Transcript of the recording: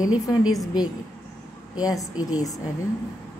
Elephant is big. Yes, it is அப்படின்னு.